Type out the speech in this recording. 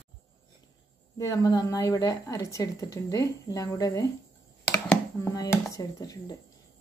ഇത് നമ്മൾ നന്നായി ഇവിടെ അരച്ചെടുത്തിട്ടുണ്ട്. എല്ലാം കൂടെ അത് നന്നായി അരച്ചെടുത്തിട്ടുണ്ട്.